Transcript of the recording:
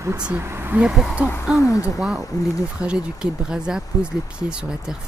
Routier. Il y a pourtant un endroit où les naufragés du quai de Brazza posent les pieds sur la terre.